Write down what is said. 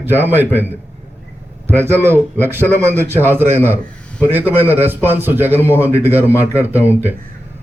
Jam అయిపోయింది. ప్రజలు లక్షల మంది వచ్చి హాజరైనారు. విపరీతమైన రెస్పాన్స్ జగన్మోహన్ రెడ్డి గారు మాట్లాడుతూ ఉంటే.